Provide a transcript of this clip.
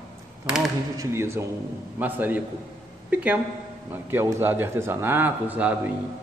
Então a gente utiliza um maçarico pequeno, que é usado em artesanato, usado em